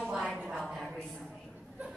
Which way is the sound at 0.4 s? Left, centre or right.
Centre.